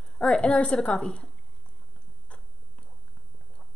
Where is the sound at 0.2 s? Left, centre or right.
Left.